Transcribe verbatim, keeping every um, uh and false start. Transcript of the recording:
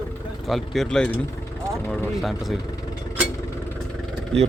काल पेरलं आहे त्यांनी, त्यामुळे टाइमपास होईल.